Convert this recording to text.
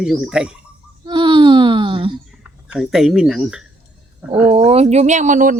อยู่ข้างใต้ ข้างใต้มีหนัง โอ้ อยู่เมืองมนุษย์